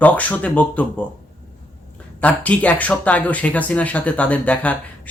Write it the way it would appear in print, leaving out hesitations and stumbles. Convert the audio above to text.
টক শোতে বক্তব্য, তার ঠিক এক সপ্তাহ আগেও শেখ হাসিনার সাথে তাদের দেখার